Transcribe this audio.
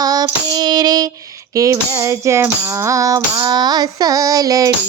ફેરે કે વ્રજમાં વાસલડી.